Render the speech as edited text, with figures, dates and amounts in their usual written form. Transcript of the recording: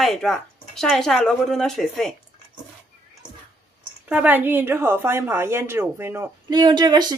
抓一抓，杀一杀萝卜中的水分。抓拌均匀之后，放一旁腌制5分钟。利用这个时。